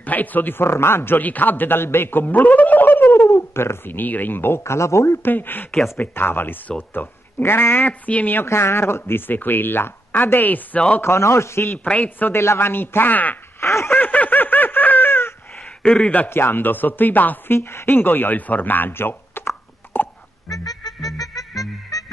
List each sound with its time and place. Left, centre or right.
0.0 s speech: left
5.2 s speech: left
7.8 s a woman's voice: left
8.5 s speech: left
11.0 s a man's voice: left
11.8 s a woman's voice: left
12.3 s speech: left
13.6 s a sound: left
13.9 s snicker: left
15.8 s a woman's voice: centre
16.3 s speech: left
17.6 s speech: left
20.4 s music: left